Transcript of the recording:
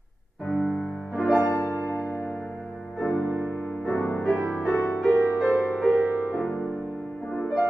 (no speech)